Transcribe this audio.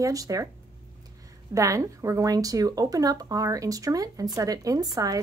Edge there. Then we're going to open up our instrument and set it inside.